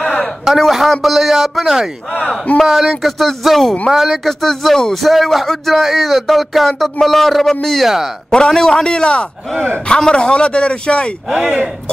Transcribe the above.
Ani waxaan balla yaabanahay maalin kasta zow, maalin kasta zow, si ay wax u jiraan iida dalkan dad ma loo raba miya? War aniga waxaan dhihi lahaa Xamar xoolo dareershaay.